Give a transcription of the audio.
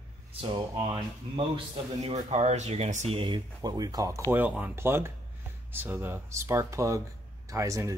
So on most of the newer cars, you're gonna see what we call a coil on plug. So the spark plug ties into